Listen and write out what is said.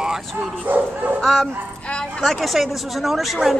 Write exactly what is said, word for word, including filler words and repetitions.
Aw, sweetie. Um, like I say, this was an owner surrender.